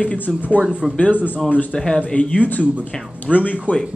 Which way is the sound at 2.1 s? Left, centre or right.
Left.